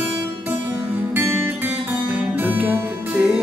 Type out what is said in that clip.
Look at the